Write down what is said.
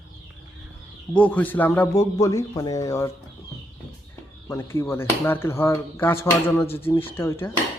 বোক হয়েছিল, আমরা বোক বলি, মানে মানে কি বলে নারকেল হওয়ার গাছ হওয়ার জন্য যে জিনিসটা ওইটা।